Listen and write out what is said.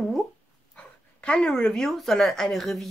Keine Review, sondern eine Review.